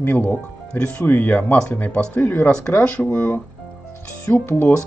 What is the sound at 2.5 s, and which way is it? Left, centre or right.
Speech, centre.